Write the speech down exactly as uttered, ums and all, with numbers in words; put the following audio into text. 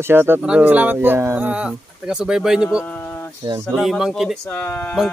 Shoutout bro. Maraming salamat po. Yan. Uh, taga-subaybay niyo po. Yan. Mang Salamat po Kini- sa Mang